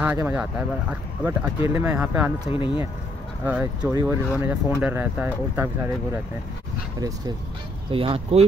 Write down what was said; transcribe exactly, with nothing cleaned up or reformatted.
आके मज़ा आता है, बट अकेले में यहाँ पे आना सही नहीं है, चोरी वोरी होने या फ़ोन डर रहता है और काफ़ी सारे वो रहते हैं रिस्क। तो यहाँ कोई।